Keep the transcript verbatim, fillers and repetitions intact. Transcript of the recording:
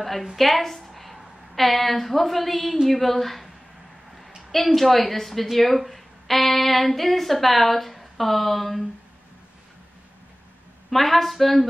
A guest, and hopefully you will enjoy this video. And this is about um, my husband.